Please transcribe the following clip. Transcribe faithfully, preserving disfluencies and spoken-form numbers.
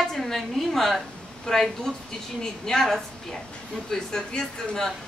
Мимо пройдут в течение дня раз пять. Ну, то есть, соответственно,